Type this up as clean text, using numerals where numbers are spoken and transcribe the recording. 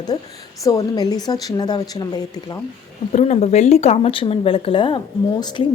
So வந்து மெல்லிசாக சின்னதாக வச்சு நம்ம ஏற்றிக்கலாம். அப்புறம் நம்ம வெள்ளி காமாட்சியம்மன் விளக்கில் மோஸ்ட்லி.